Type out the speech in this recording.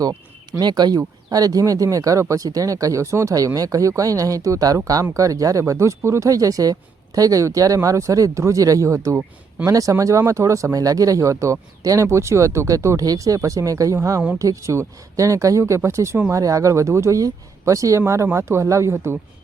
મેં કહ્યું, "અરે, ધીમે ધીમે કરો." પછી તેણે કહ્યું, "શું થયું?" મેં કહ્યું, "કંઈ નહીં, તું તારું કામ કર. જ્યારે બધું જ પૂરું થઈ ગયું ત્યારે મારું શરીર ધ્રુજી રહ્યું હતું. મને સમજવામાં થોડો સમય લાગી રહ્યો હતો. તેણે પૂછ્યું હતું કે તું ઠીક છે? પછી મેં કહ્યું, "હા, હું ઠીક છું." તેણે કહ્યું કે પછી શું મારે આગળ વધવું જોઈએ? પછી એ મારું માથું હલાવ્યું હતું.